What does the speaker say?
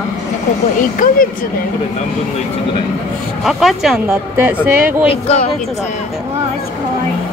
ここ1ヶ月だよ。これ何分の1ぐらい？赤ちゃんだって、生後1ヶ月だって。わあ、足かわいい。